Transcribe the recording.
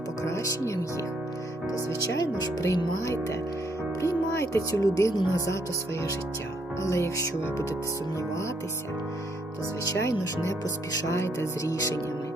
Покращенням їх, то, звичайно ж, приймайте цю людину назад у своє життя. Але якщо ви будете сумніватися, то, звичайно ж, не поспішайте з рішеннями.